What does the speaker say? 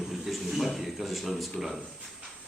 Політичної партії, яка зайшла в міську раду.